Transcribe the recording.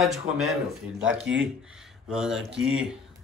De comer, meu filho. Daqui. Vamos daqui.